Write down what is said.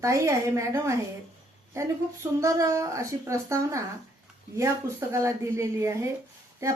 ताई आहे, मॅडम आहेत, त्यांनी खूप सुंदर अशी प्रस्तावना या पुस्तकाला दिलेली आहे. त्या.